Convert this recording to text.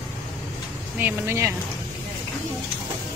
Nih menunya.